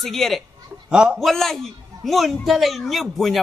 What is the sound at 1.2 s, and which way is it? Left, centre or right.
A man's voice, centre.